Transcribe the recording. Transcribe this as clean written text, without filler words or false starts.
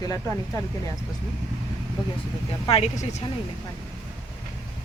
त्याला टॉनिक चालू केलं आजपासून. बघूया सुद्धा त्या पाडी कशी छान आहे ना पाडी.